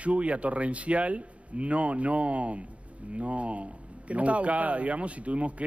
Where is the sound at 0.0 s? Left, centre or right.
Right.